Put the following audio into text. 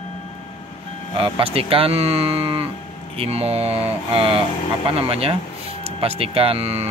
Pastikan apa namanya? Pastikan.